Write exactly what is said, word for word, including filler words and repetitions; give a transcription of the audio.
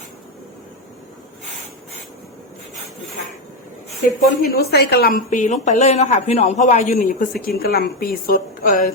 นี่ค่ะ เหตุผลที่หนูใส่กะหล่ำปีลงไปเลยเนาะค่ะพี่น้องเพราะว่าอยู่นี่เพิ่นสิกินกะหล่ำปีสดเอ่อ